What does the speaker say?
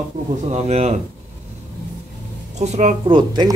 밖으로 벗어나면 코스라크로 당겨.